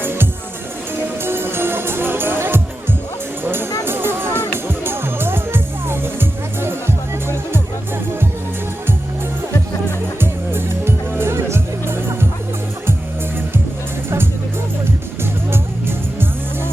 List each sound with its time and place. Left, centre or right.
0.0 s music: right
10.2 s music: right